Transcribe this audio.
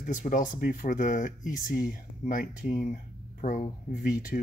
This would also be for the EC19 Pro V2.